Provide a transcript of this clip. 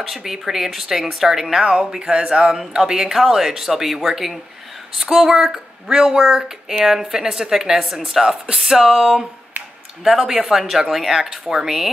Should be pretty interesting starting now because I'll be in college, so I'll be working schoolwork, real work, and fitness to thickness and stuff. So that'll be a fun juggling act for me.